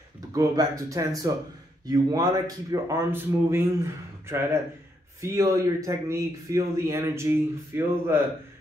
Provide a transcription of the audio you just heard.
Go back to 10. So you want to keep your arms moving. Try to feel your technique, feel the energy, feel the